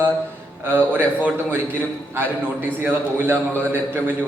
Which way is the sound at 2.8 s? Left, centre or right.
Right.